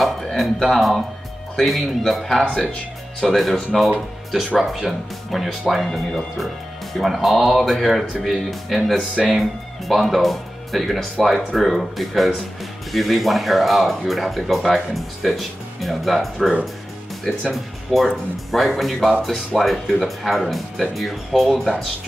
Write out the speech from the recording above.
Up and down, cleaning the passage so that there's no disruption when you're sliding the needle through. You want all the hair to be in the same bundle that you're going to slide through, because if you leave one hair out, you would have to go back and stitch, that through. It's important right when you're about to slide it through the pattern that you hold that